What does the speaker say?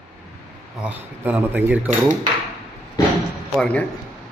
இதான் நம்ம தங்கியிருக்க ரூம் பாருங்கள்.